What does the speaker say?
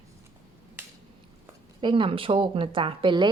เลขนำโชคนะจ๊ะ เป็นเลข